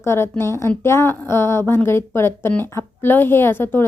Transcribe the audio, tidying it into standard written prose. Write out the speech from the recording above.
करत नाही आणि त्या भानगडीत पडत पण नाही. आपलं हे असं थोडं.